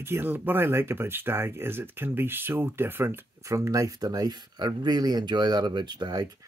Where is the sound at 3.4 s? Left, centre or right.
Right.